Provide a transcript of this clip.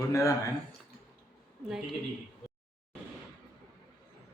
नाही राहणार आहे ना? नाही. ठीक आहे, ठीक आहे.